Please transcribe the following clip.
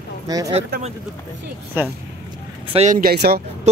Saan? So yun guys, so.